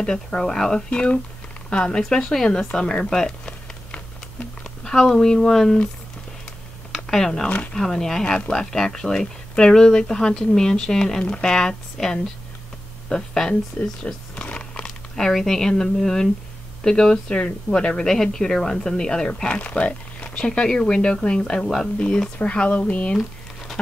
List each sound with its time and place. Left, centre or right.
0.0 s speech: centre
2.0 s speech: centre
7.1 s speech: centre
7.4 s speech: left
7.7 s speech: centre
13.7 s a sound: left
15.1 s speech: centre
19.5 s speech: left